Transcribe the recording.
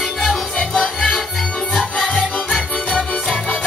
Komu že pohrať, co pravému Martinovi.